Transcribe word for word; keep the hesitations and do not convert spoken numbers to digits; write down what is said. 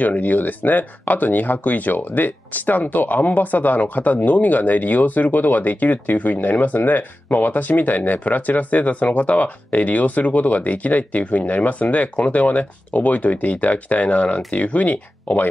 上の利用ですね。あとにはく以上。で、チタンとアンバサダーの方のみがね、利用することができるっていう風になりますんで、まあ私みたいにね、プラチナステータスの方は利用することができないっていう風になりますんで、この点はね、覚えておいていただきたいななんていう風に思います。